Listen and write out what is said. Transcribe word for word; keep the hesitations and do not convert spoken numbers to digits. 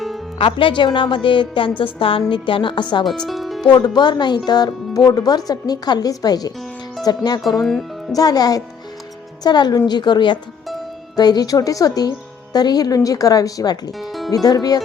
आपल्या जेवणामध्ये त्यांचं स्थान नित्यानं असावंच. पोटभर नाही तर बोटभर चटणी खाल्लीच पाहिजे. चटण्या करून झाल्या आहेत, चला लुंजी करूयात. कैरी छोटीच होती तरीही लुंजी करावीशी वाटली. विदर्भीय.